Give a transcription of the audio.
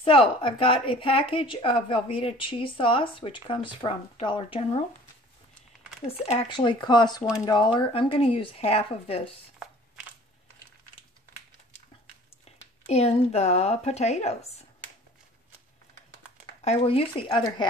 So I've got a package of Velveeta cheese sauce, which comes from Dollar General. This actually costs $1. I'm going to use half of this in the potatoes. I will use the other half.